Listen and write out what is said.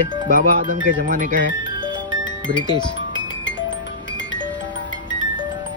बाबा आदम के जमाने का है, ब्रिटिश।